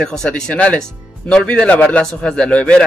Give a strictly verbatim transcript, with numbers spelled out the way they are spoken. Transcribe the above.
Consejos adicionales. No olvide lavar las hojas de aloe vera.